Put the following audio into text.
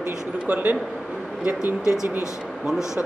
দিয়ে শুরু করলেন যে তিনটে জিনিস মনুষ্য।